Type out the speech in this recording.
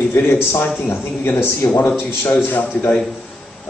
Very exciting. I think we're going to see one or two shows now today.